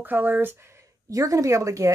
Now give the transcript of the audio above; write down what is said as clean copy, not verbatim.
Colors, you're going to be able to get